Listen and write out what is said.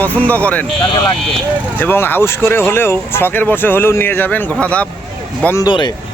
পছন্দ করেন এবং হাউস করে হলেও, শখের বসে হলেও নিয়ে যাবেন ঘোড়াধাপ বন্দরে।